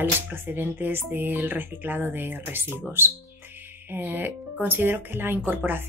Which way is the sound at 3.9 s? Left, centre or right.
Right.